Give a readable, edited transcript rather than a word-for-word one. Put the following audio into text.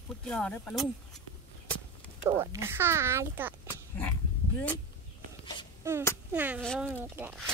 ขุดจิหล่อเด้อปะลุง ปวดขาเลยก่อน น่ะ ยืน นั่งลงนี่ก็ได้